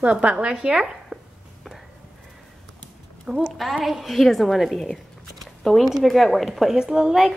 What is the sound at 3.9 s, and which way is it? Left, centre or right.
A woman's voice, centre.